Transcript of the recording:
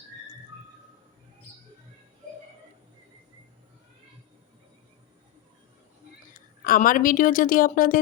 আমার ভিডিও যদি আপনাদের